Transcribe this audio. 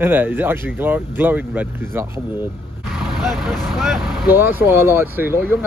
Isn't it? It's actually glowing red because it's that warm. Hello, Christopher. Well, that's why I like to see. Look, young.